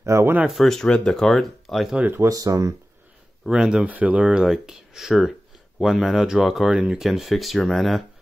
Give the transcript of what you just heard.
When I first read the card, I thought it was some random filler, like, sure, 1 mana, draw a card and you can fix your mana.